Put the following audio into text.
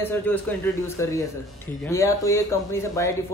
Sir जो इसको introduce कर रही है सर। ठीक है। या तो ये कंपनी से बाय डिफॉल्ट।